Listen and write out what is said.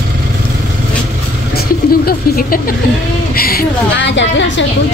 Đúng không? À chả biết là sợ.